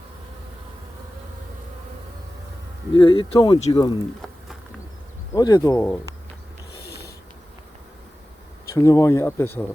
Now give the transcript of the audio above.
이 통은 지금 어제도 처녀방이 앞에서